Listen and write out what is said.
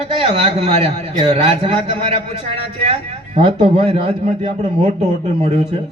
કયા વાઘ માર્યા કે રાજમાં તમારા પૂછાણા થયા? હા તો ભાઈ, રાજમાંથી આપણે મોટો ઓર્ડર મળ્યો છે.